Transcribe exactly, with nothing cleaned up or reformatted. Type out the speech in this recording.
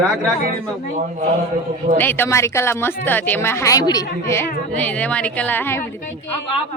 રાગ રાગીણીમાં. નહીં, તમારી કલા મસ્ત હતી, અમે સાંભળી. હે નહીં, તમારી કલા સાંભળી.